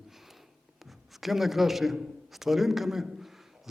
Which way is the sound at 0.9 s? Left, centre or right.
Centre.